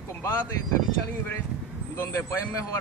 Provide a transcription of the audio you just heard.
Combates de lucha libre, donde pueden mejorar.